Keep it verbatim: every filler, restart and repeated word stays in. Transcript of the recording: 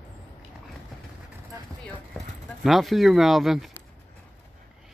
Not for you. Not for you, Melvin.